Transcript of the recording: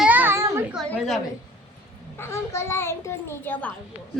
হয়ে যাবে। আমার গলা একটু নিজে পারবো।